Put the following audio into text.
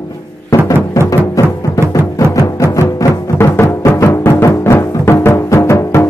(no speech)